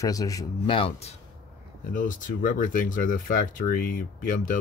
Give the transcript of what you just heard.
Transmission mount. And those two rubber things are the factory BMW.